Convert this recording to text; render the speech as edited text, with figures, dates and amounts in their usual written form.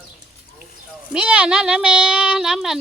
มีอันนั้นนะแม่น้ำอัน